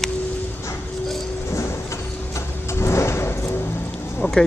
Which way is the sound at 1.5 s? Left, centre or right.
Left.